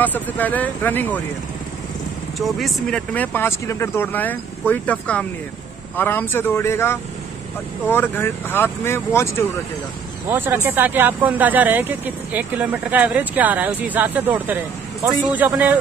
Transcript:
सबसे पहले रनिंग हो रही है, 24 मिनट में 5 किलोमीटर दौड़ना है, कोई टफ काम नहीं है, आराम से दौड़ेगा और हाथ में वॉच जरूर रखेगा। वॉच रखे ताकि आपको अंदाजा रहे कि 1 किलोमीटर का एवरेज क्या आ रहा है, उसी हिसाब से दौड़ते रहे। और शूज अपने।